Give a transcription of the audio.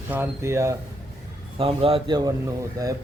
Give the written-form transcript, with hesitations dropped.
ಶಾಂತಿಯ ಸಾಮ್ರಾಜ್ಯವನ್ನು.